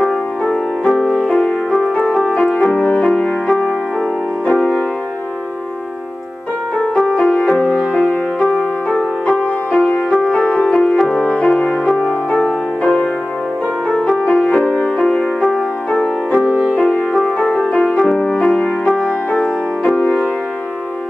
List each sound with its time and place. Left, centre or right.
0.0 s music: centre
6.8 s music: centre
16.5 s music: centre